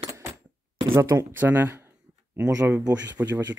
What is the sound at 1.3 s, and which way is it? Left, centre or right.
Speech, right.